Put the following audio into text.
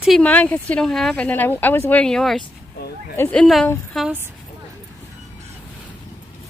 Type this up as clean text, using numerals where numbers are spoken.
See mine because she don't have, and then I was wearing yours. Oh, okay. It's in the house.